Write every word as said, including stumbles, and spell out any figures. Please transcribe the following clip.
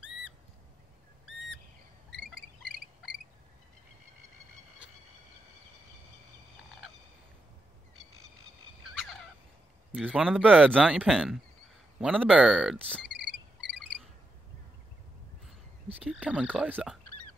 You're just one of the birds, aren't you, Pen? One of the birds. Just keep coming closer.